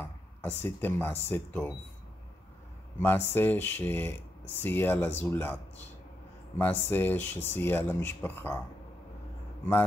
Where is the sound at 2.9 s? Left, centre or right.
Centre.